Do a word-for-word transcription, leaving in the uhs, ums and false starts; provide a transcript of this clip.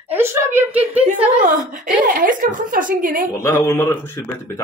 اشرب يمكن تنسى بس. إيه هيسكر ب خمسة وعشرين جنيه؟ والله أول مرة يخش البيت بتاع.